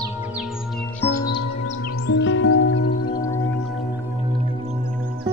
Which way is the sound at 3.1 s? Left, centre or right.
Centre.